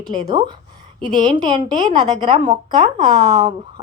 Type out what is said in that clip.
లేదు. ఇది ఏంటి అంటే నా దగ్గర మొక్క.